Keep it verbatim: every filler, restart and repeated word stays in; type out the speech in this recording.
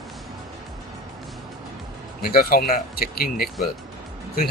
มันก็เข้าหน้า checking network.